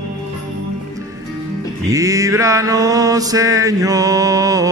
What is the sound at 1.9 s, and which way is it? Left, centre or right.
Mantra, centre.